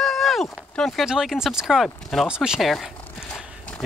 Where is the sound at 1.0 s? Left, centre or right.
Centre.